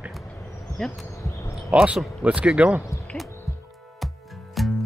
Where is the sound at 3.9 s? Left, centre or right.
Centre.